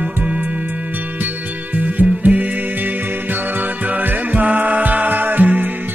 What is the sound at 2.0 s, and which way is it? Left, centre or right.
Music, right.